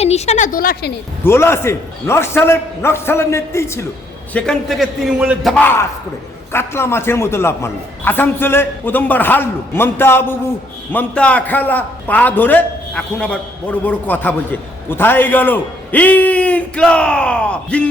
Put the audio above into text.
নিশানা দোলা সেনের। দোলা সেন নকশালের নেত্রী ছিল, সেখান থেকে তৃণমূলের ধাবাস করে কাতলা মাছের মতো লাফ মারলো। আসানসোলে প্রথমবার হারলো, মমতা বুবু মমতা খালা পা ধরে এখন আবার বড় বড় কথা বলছে। কোথায় গেল ইনকলাব?